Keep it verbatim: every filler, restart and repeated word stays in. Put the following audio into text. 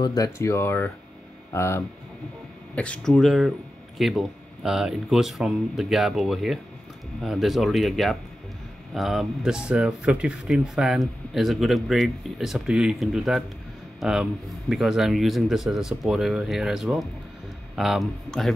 That your um, extruder cable, uh, it goes from the gap over here. Uh, there's already a gap. Um, this uh, fifty fifteen fan is a good upgrade. It's up to you, you can do that, um, because I'm using this as a support over here as well. Um, I have